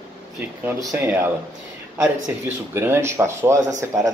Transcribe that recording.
ficando sem ela. Área de serviço grande, espaçosa, separada.